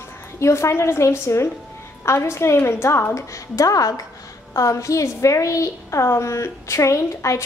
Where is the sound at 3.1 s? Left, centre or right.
Left.